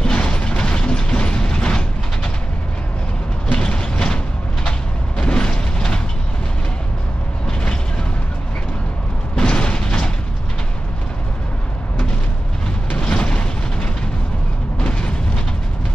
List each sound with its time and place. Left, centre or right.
0.0 s mechanisms: left
3.6 s mechanisms: left
4.6 s vehicle: left
9.3 s mechanisms: left
13.0 s a sound: left
14.9 s vehicle: left